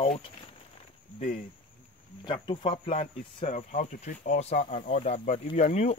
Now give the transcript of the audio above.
About the Jatropha plant itself, how to treat ulcer and all that. But if you are new